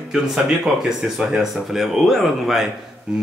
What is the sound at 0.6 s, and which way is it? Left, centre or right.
Speech, centre.